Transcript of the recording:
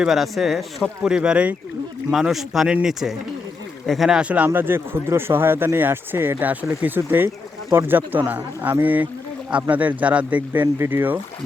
পরিবার আছে, সব পরিবারেই মানুষ পানির নিচে। এখানে আসলে আমরা যে ক্ষুদ্র সহায়তা নিয়ে আসছি এটা আসলে কিছুতেই পর্যাপ্ত না। আমি আপনাদের যারা দেখবেন ভিডিও।